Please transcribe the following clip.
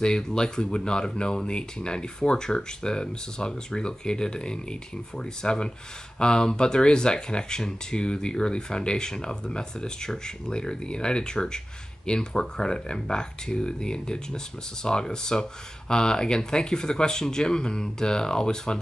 They likely would not have known the 1894 church. The Mississaugas relocated in 1847. But there is that connection to the early foundation of the Methodist Church, later the United Church in Port Credit, and back to the Indigenous Mississaugas. So again, thank you for the question, Jim, and always fun to